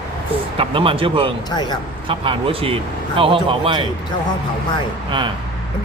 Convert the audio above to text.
กับน้ำมันเชื้อเพลิง ใช่ครับ ขับผ่านหัวฉีดเข้าห้องเผาไหม้ เข้าห้องเผาไหม้ อ่า